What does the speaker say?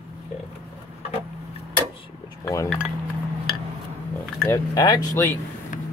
Okay. Let's see which one. It actually,